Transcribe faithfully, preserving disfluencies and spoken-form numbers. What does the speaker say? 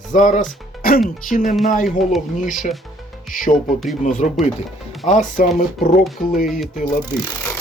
Зараз чи не найголовніше, що потрібно зробити, а саме проклеїти лади.